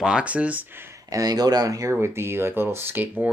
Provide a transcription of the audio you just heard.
boxes. And then go down here with the like little skateboard.